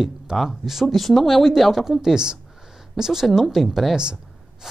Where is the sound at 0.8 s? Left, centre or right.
Centre.